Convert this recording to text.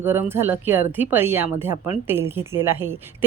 गरम झालं की अर्धी पळी यामध्ये आपण तेल घेतलेलं आहे.